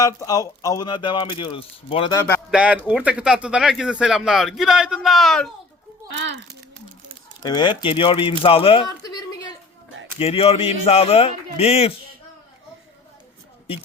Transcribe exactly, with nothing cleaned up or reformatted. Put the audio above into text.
Av- avına devam ediyoruz. Bu arada benden Uğur Takı Tatlı'dan herkese selamlar. Günaydınlar. Evet, geliyor bir imzalı. Artı bir mi gel? Geliyor bir imzalı. Bir.